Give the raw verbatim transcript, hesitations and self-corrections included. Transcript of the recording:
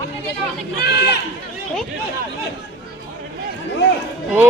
ও।